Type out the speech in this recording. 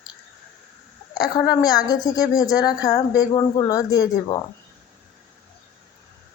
এখন আমি আগে থেকে ভেজে রাখা বেগুনগুলো দিয়ে দিব।